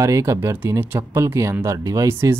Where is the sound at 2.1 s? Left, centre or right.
Right.